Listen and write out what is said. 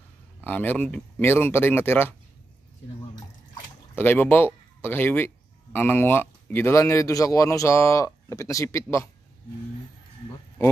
Meron pa rin natira. Taga ibabaw, taga hiwi ang nanguha. Gidala niya dito sa kuano sa dapit na sipit ba. Ba?